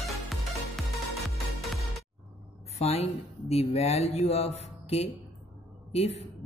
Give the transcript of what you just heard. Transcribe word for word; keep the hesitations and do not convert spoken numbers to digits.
Find the value of k if.